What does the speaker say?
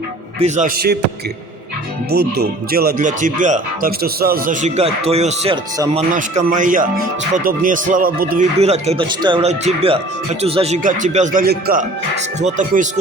Без ошибки буду делать для тебя, так что сразу зажигать твое сердце, монашка моя. Бесподобные слова буду выбирать, когда читаю ради тебя. Хочу зажигать тебя издалека. Вот такое искусство.